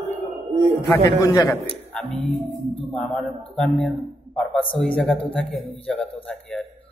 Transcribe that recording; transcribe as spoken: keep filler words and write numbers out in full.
থাকেন কোন জায়গাতে? আমি কিন্তু আমার দোকানের পারপাসে ওই জায়গাতেও থাকি, আমি ওই জায়গাতেও থাকি আর।